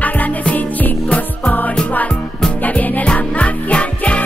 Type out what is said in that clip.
A grandes y chicos por igual, ya viene la magia.